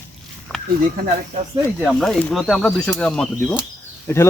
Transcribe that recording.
এই যে এখানে আরেকটা আছে, এই যে আমরা এইগুলোতে আমরা 200 গ্রাম মতো দিব। এটা হলো।